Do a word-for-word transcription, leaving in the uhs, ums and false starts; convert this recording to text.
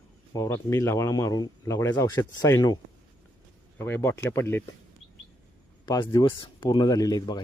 वावरात मी लवाळा मारून लवळ्याचं औषध सायनो, बघा, हे बॉटल्या पडलेत. पाच दिवस पूर्ण झालेले आहेत बघा.